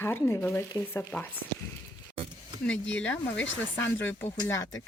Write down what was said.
Гарний великий запас. Неділя, ми вийшли з Сандрою погуляти.